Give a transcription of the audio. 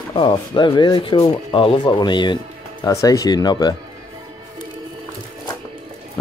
Oh, they're really cool. Oh, I love that one of you. That's Ace, you knobber.